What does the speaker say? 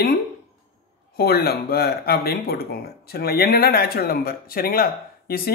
In whole number அப்படின்னு போட்டுக்கோங்க, சரிங்களா? என்னன்னா நேச்சுரல் நம்பர், சரிங்களா? இஸ்.